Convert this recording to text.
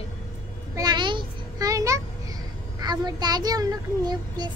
बनाए हम लोग, डैडी हम लोग न्यू प्लेस।